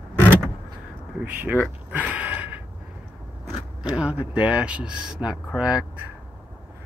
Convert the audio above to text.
Pretty sure. Yeah, the dash is not cracked.